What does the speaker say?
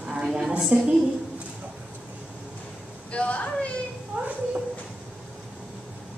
Ariana Scaffidi. Go Ari! Ari.